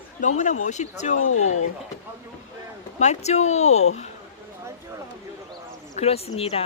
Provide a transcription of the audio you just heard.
너무나 멋있죠? 맞죠? 그렇습니다.